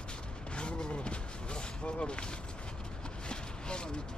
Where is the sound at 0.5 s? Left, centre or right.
Left.